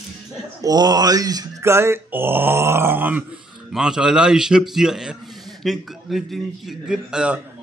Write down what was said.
Oh, ist geil. Oh, Maschallah, Chips hier, ey. Alter.